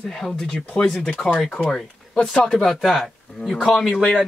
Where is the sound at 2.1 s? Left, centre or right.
Centre.